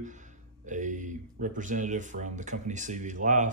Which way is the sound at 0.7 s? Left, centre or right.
Right.